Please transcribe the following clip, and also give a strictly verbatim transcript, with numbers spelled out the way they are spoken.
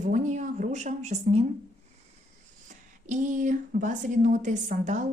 Півонія, груша, жасмін. І базові ноти: сандал.